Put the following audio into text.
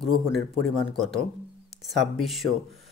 গ্রহণের পরিমাণ কত? 2600।